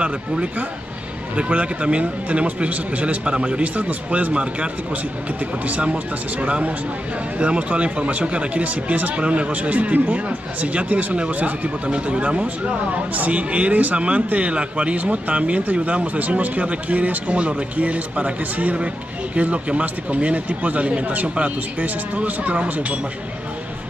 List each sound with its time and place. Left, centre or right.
0.0 s speech: right
5.7 s speech: right